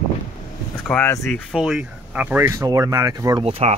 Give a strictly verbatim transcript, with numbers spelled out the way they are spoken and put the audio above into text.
This car has the fully operational automatic convertible top.